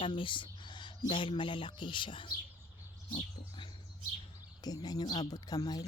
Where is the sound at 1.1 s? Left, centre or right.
Left.